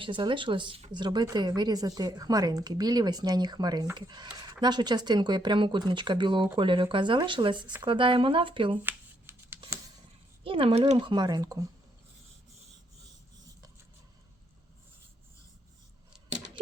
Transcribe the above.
Ще залишилось зробити, вирізати хмаринки, білі весняні хмаринки. Нашу частинку прямокутничка білого кольору, яка залишилась, складаємо навпіл і намалюємо хмаринку.